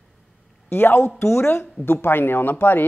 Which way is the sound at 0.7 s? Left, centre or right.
Left.